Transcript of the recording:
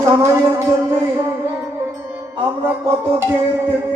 কানাইয়ের জন্য আমরা কত দেব।